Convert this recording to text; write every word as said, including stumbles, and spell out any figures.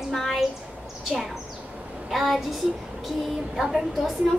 My channel. Ela disse que ela perguntou se não.